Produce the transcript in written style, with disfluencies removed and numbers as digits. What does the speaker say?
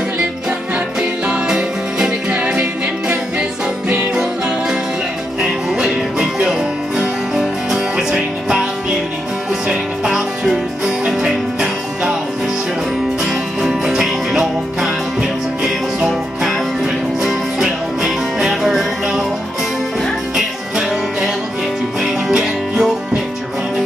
Live a happy life in a cabin in the hills of Caroline. Everywhere we go, we sing about beauty, we sing about truth, and $10,000 a show. We're taking all kind of pills that give us all kind of thrills, thrill we've never known. It's a thrill that'll get you when you get your picture on the